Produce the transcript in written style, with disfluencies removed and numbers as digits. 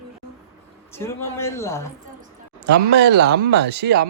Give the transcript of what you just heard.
ಚಿರುಮಮ್ಮ ಇಲ್ಲ, ಅಮ್ಮ ಇಲ್ಲ, ಅಮ್ಮ ಶಿ.